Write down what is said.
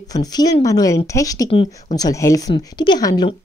Von vielen manuellen Techniken und soll helfen, die Behandlung